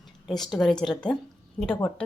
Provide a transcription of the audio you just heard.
Taste ಗಲೀಜಿರುತ್ತೆ. ನೀಟಾಗಿ ಹೊಟ್ಟೆ.